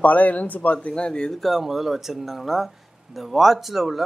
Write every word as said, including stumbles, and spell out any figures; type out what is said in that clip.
பழைய லென்ஸ் பார்த்தீங்கன்னா இது எதுக்காக முதல்ல வச்சுருந்தாங்கன்னா, இந்த வாட்சில் உள்ள